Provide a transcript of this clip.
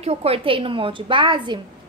Que eu cortei no molde base.